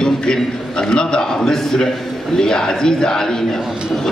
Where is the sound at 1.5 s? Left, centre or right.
Centre.